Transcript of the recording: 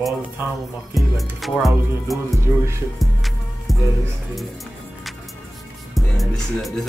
All the time on my feet, like before I was even doing the jewelry shit. Yeah, this is. Yeah, this is.